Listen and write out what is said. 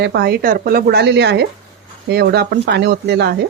हे पहा, ही टरफलं बुडालेली आहेत. हे एवढं आपण पाणी ओतलेलं आहे.